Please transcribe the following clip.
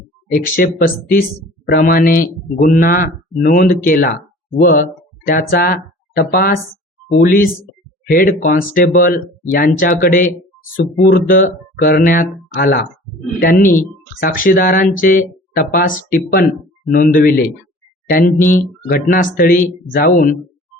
135 प्रमाणे गुन्हा नोंद केला व त्याचा तपास police head constable यांच्याकडे सुपूर्द करण्यात आला. त्यांनी साक्षीदारांचे तपास टिपण नोंदविले. त्यांनी घटनास्थळी जाऊन.